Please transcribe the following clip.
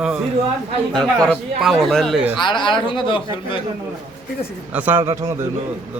তারপরে পাবো না এর লেগে। আর ঠোঙ্গা দাও। আচ্ছা, আরটা ঠোঙা দেন।